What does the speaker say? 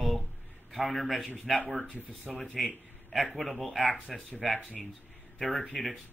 Countermeasures Network to facilitate equitable access to vaccines, therapeutics,